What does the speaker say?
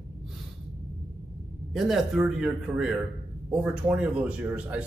In that 30-year career, over 20 of those years, I